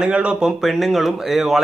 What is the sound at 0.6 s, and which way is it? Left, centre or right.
Speech, centre.